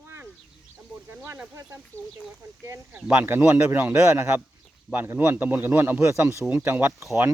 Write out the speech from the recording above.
ตำบลกระนวนอำเภอซ้ำสูงจังหวัดขอนแก่นค่ะ บ้านกระนวนเด้อพี่น้องเด้อนะครับบ้านกระนวนตำบลกระนวนอำเภอซ้ำสูงจังหวัดขอน